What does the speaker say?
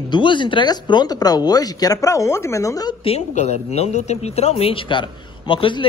Duas entregas prontas pra hoje, que era pra ontem, mas não deu tempo, galera. Não deu tempo literalmente, cara. Uma coisa